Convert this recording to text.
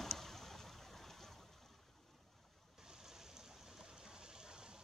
(no speech)